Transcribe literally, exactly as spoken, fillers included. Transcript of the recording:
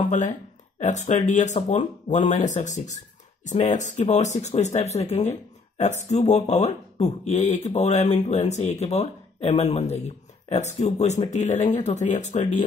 Example है x square d x upon one minus x six. इसमें x की power six को इस टाइप से रखेंगे, एक्स क्यूब और पावर टू, ये ए की power M into N से ए की power M N बन जाएगी। एक्स क्यूब को इसमें टी ले लेंगे तो three x square d.